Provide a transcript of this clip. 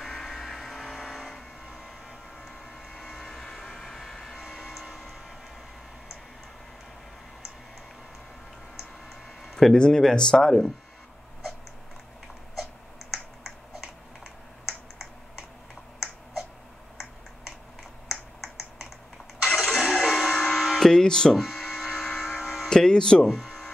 Feliz aniversário. Que isso? Que isso?